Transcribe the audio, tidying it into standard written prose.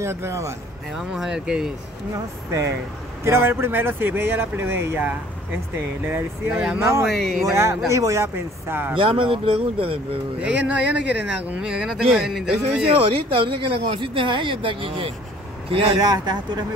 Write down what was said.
Tragabana. Ahí vamos a ver qué dice. No sé. Quiero ver primero si Bella la plebeya le da el sí La o no, llamamos y voy a pensar. Llámale y pregúntale. Ella no quiere nada conmigo, que no tengo el internet. Eso dice ahorita que la conociste a ella, está aquí. ¿Qué? Tú eres mi